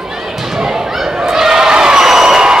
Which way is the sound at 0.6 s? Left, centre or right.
Centre.